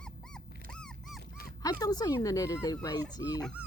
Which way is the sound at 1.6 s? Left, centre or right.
Centre.